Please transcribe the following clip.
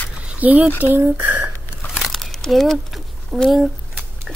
You think. You drink.